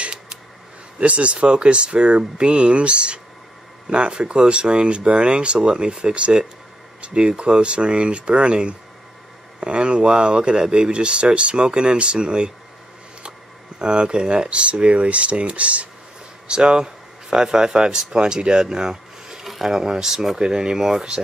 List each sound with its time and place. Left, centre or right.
0.0 s a sound: right
1.0 s speech: right
13.7 s speech: right
16.4 s speech: right
19.4 s speech: centre